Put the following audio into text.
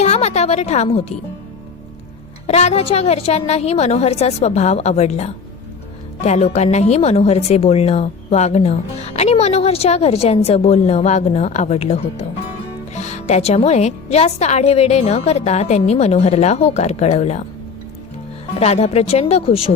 ह्या मतावर ठाम होती. राधाच्या घरच्यांनाही मनोहरचा स्वभाव आवडला. त्या लोकांनाही मनोहरचे बोलणं, वागणं आणि मनोहरच्या घरच्यांचं बोलणं, वागणं आवडलं होतं. त्याच्यामुळे जास्त आढेवेढे न करता त्यांनी मनोहरला होकार कळवला. राधा प्रचंड खुश होती.